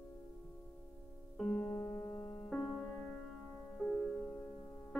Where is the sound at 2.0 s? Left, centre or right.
Left.